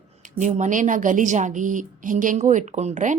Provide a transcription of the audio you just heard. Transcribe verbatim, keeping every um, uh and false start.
ನೀವು ಮನೇನ ಗಲೀಜಾಗಿ ಹೆಂಗೆಂಗೋ ಇಟ್ಕೊಂಡ್ರೆ.